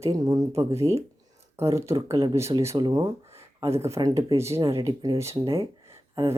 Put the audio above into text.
முன்பகுதி கருத்துருக்கள் அப்படின்னு சொல்லுவோம். அதுக்கு ஃப்ரண்ட்டு பேஜ் நான் ரெடி பண்ணி வச்சுருந்தேன். அதை.